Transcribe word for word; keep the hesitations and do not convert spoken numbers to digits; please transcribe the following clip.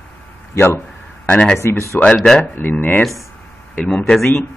يلا أنا هسيب السؤال ده للناس الممتازين.